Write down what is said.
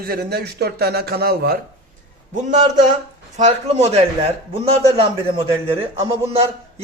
Üzerinde 3-4 tane kanal var. Bunlar da farklı modeller. Bunlar da lambiri modelleri ama bunlar